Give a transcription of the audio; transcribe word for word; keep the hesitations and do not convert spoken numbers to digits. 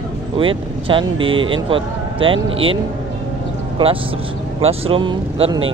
Which can be important in class classroom learning.